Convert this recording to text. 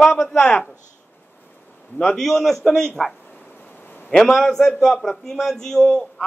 બદલાયા કરશે, નદીઓ નષ્ટ નહીં થાય. હે મહારાજ સાહેબ, તો આ પ્રતિમાજીઓ.